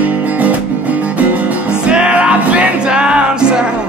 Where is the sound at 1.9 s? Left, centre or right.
Right.